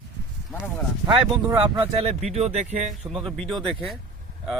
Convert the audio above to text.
High বন্ধুরা, আপনারা চাইলে ভিডিও দেখে, শুধুমাত্র ভিডিও দেখে।